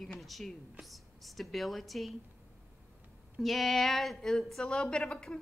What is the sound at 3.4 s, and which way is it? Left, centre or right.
Speech, centre.